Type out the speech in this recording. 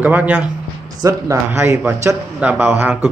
Các bác nhá, rất là hay và chất đảm bảo hàng cực.